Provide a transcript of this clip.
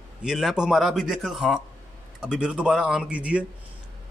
ये लैंप हमारा अभी देख, हाँ अभी फिर दोबारा ऑन कीजिए।